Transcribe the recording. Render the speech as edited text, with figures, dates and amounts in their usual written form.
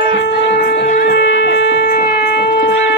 (no speech)